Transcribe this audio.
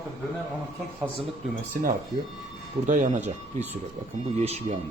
Döner anotun hazırlık düğmesi ne yapıyor? Burada yanacak bir süre. Bakın bu yeşil yandı.